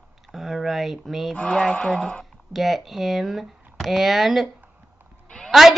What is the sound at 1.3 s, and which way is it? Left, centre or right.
Speech, centre.